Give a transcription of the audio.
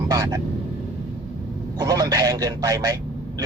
บาทอะ คุณว่ามันแพงเกินไปไหม